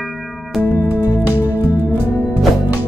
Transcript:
(no speech)